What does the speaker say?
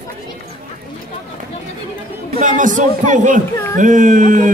Masson pour.